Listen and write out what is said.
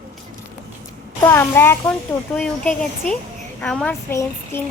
তো আমরা এখন টোটোয় উঠে গেছি। আমার ফ্রেন্ডস।